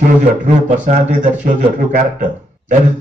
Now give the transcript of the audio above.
Shows your true personality, that shows your true character. That is.